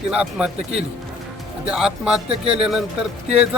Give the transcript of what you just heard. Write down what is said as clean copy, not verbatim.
तिनं आत्महत्या केली आणि ते आत्महत्या केल्यानंतर ते जर